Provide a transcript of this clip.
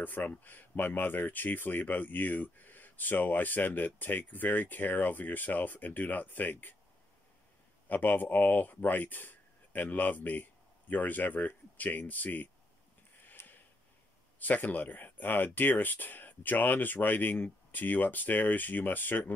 From my mother, chiefly about you, so I send it. Take very care of yourself and do not think. Above all, write and love me. Yours ever, Jane C. Second letter. Dearest, John is writing to you upstairs. You must certainly